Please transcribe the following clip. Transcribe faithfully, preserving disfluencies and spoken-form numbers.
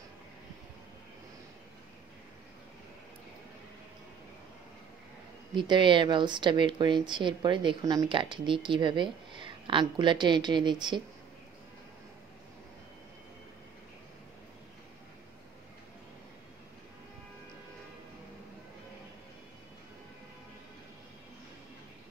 ভিতরে এয়ার বাবলসটা বের করে নিচ্ছি। এরপরে দেখুন আমি কাঠি দিয়ে কিভাবে আখগুলা টেনে টেনে দিচ্ছি।